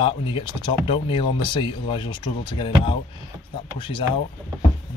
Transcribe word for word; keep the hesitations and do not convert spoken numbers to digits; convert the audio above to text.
When you get to the top, don't kneel on the seat, otherwise you'll struggle to get it out. So that pushes out. And